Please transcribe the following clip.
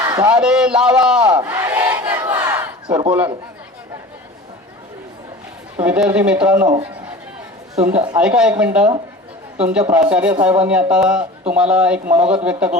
झाडे लावा. सर, बोला ना. विद्यार्थी मित्रांनो, तुमच्या ऐका एक मिनटं. तुमच्या प्राचार्य साहेबांनी आता तुम्हाला एक मनोगत व्यक्त करू.